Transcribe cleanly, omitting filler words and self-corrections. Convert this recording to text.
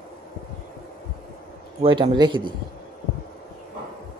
ওয়াইটা আমরা রেখে দিই।